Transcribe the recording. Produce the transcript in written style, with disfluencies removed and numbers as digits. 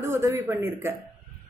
உதவி பண்ணியிருக்க.